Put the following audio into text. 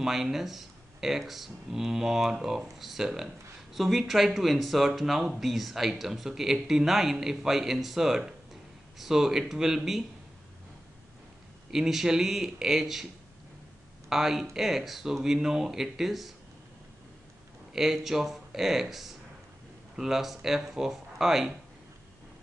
Minus x mod of 7. So we try to insert now these items. Okay, 89, if I insert, so it will be initially HIX, so we know it is h of x plus f of I.